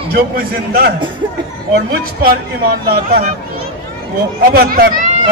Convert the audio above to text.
जो कोई जिंदा है और मुझ पर ईमान लाता है, वो अब तक।